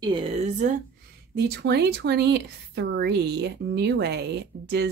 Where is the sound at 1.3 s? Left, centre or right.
Right.